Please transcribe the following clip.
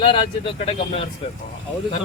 ರಾಜ್ಯದ ಕಡೆ ಗಮನ ಹರಿಸ್ಬೇಕು. ಹೌದು.